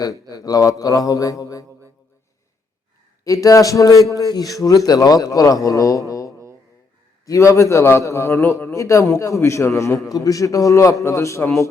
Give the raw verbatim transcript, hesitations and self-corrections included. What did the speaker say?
তেলাওয়াত করা হবে। এটা আসলে কি সুরে তেলাওয়াত করা হলো, কিভাবে তেলাওয়াত করা হলো, এটা মুখ্য বিষয় না। মুখ্য বিষয়টা হলো আপনাদের সম্মুখ।